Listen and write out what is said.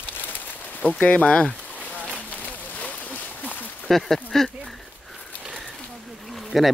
Ok mà. Cái này.